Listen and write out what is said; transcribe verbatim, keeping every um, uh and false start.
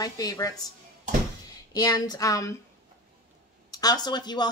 My favorites. And um, also, if you all